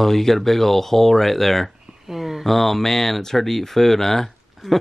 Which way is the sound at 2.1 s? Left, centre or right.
Centre.